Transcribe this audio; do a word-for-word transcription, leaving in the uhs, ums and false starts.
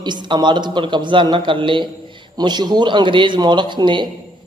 इस इमारत पर कब्ज़ा न कर ले। मशहूर अंग्रेज़ मुअर्रिख ने।